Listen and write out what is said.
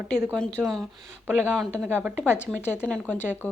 ఇది కొంచెం పుల్లగా ఉంటుంది కాబట్టి పచ్చిమిర్చి అయితే నేను కొంచెం ఎక్కువ.